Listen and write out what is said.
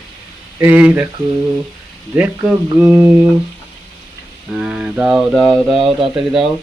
এই দেখো দেখো গো। হ্যাঁ, দাও দাও দাও, তাড়াতাড়ি দাও।